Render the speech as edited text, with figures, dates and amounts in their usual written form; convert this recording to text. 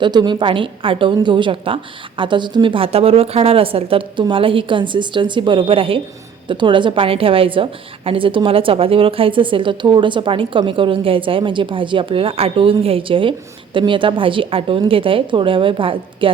तर तुम्ही पाणी आटवून घेऊ शकता. आता जर तुम्ही भाताबरोबर खाणार असाल तर तुम्हाला ही कन्सिस्टन्सी बरोबर आहे, तर थोडंसं पाणी ठेवायचं आणि जर तुम्हाला चपातीबरोबर खायचं असेल तर थोडंसं पाणी कमी करून घ्यायचं आहे, म्हणजे भाजी आपल्याला आटवून घ्यायची आहे. तर मी आता भाजी आटवून घेत आहे. थोड्या वेळ भात गॅस.